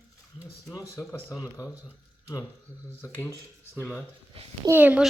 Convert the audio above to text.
Ну, все, постав на паузу. Ну, закінч знімати. Ні, може.